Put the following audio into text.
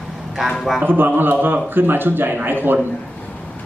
การวาง ฟุตบอลของเราก็ขึ้นมาชุดใหญ่หลายคน